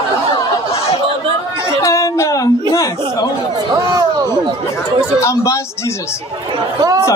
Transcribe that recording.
And next. Ambas Jesus.